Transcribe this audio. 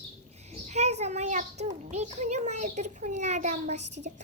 Her zaman yaptığım gibi ilk önce My Little Pony'lerden başlayacağım.